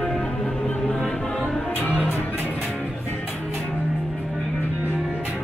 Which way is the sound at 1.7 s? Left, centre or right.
Left.